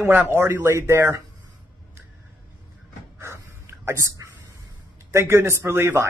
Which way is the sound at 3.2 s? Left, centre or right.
Right.